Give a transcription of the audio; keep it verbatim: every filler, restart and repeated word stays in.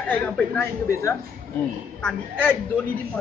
Egg and put in an incubator, Mm. and the egg don't need the